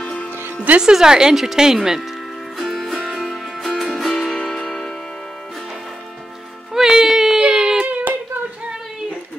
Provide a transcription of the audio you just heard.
This is our entertainment. Whee! Yay, way to go, Charlie!